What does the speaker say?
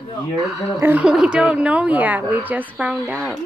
You're gonna be We don't know yet. We just found out.